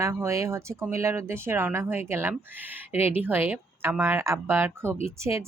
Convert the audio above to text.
হয়ে হচ্ছে কুমিল্লার উদ্দেশ্যে রওনা হয়ে গেলাম রেডি হয়ে। আমার আব্বার খুব ইচ্ছে।